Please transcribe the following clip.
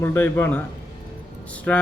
ടൈപ്പാണ്.